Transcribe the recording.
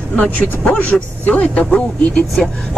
Но чуть позже все это вы увидите.